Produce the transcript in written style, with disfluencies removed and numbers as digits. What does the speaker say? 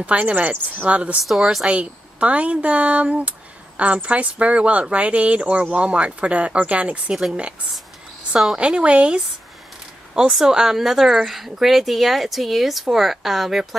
Find them at a lot of the stores. I find them priced very well at Rite Aid or Walmart for the organic seedling mix. So anyways, also another great idea to use for your